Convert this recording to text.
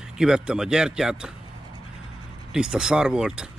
Kivettem a gyertyát, tiszta szar volt.